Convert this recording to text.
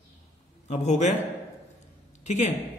अब हो गया, ठीक है।